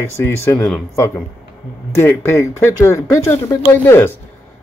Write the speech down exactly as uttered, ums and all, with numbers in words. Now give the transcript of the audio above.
Sending them fucking dick pic, picture, picture after picture like this.